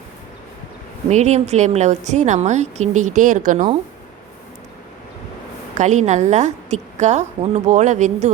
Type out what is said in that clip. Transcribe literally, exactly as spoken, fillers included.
Medium ஃப்ளேமில் வச்சு நம்ம கிண்டிக்கிட்டே இருக்கணும். களி நல்லா திக்காக ஒன்று போல் வெந்து.